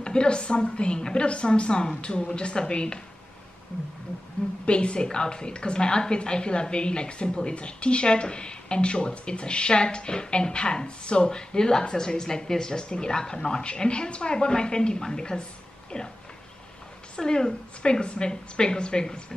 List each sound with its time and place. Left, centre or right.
0.0 s a woman's voice: left
4.6 s a woman's voice: left
17.2 s a woman's voice: left
18.0 s a woman's voice: left
18.3 s a woman's voice: left